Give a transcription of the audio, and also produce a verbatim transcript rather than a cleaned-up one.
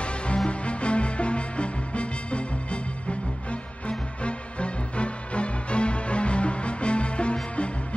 (no speech)